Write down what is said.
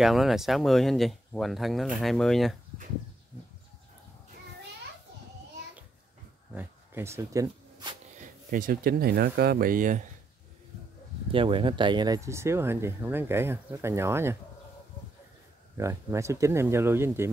Cao nó là 60 anh chị, hoành thân nó là 20 nha. Đây, cây số 9. Cây số 9 thì nó có bị che quyện nó trầy ở đây chút xíu hả anh chị, không đáng kể ha, rất là nhỏ nha. Rồi, mã số 9 em giao lưu với anh chị.